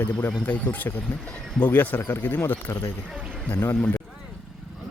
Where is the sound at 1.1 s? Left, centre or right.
Centre.